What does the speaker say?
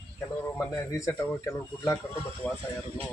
ಕೆಲವರು ಮೊನ್ನೆ ರೀಸೆಂಟಾಗಿ ಕೆಲವರು ಗುಡ್ ಲಕ್ ಅಂದರು, ಬಟ್ ವಾಸ ಯಾರೂ.